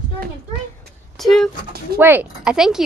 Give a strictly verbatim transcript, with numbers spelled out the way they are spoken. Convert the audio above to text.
Starting in three, Two. Wait, I think you.